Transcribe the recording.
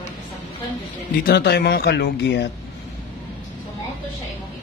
Dito na tayo, mga kalugit. So, mao to siya imong.